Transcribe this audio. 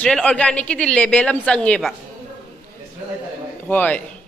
ꯅꯦꯆꯔꯦꯜ ꯑꯣꯔꯒꯥꯅꯤꯛꯀꯤꯗꯤ ꯂꯦꯕꯦꯜ ꯑꯃ ꯆꯪꯉꯦꯕ꯫ ꯍꯣꯏ.